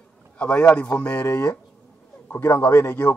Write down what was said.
Aba yarivumereye kugira ngo abenegihugu.